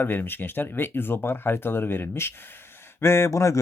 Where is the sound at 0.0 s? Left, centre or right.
Left.